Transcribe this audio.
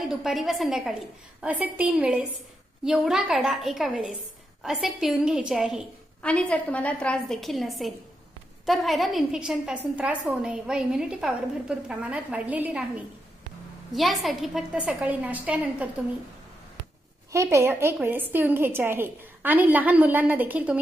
दुपारी व संध्याकाळी असे 3 वेळेस एवढा काढा एका वेळेस असे पिऊन घ्यायचे आहे. आणि जर तुम्हाला त्रास देखील नसेल तर व्हायरल इन्फेक्शन पासून त्रास होऊ नये व इम्युनिटी पॉवर भरपूर प्रमाणात वाढलेली राहावी यासाठी फक्त सकाळी नाश्त्यानंतर तुम्ही हे पेय एक वेळेस पिऊन घ्यायचे आहे. आणि लहान मुलांना देखील तुम्ही